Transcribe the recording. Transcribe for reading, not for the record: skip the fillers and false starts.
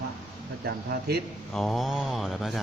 พระจันทร์พระอาทิตย์ อ๋อแล้วพระอาจารย์